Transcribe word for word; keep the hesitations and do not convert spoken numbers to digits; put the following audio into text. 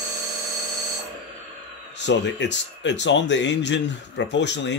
So the, it's, it's on the engine, proportional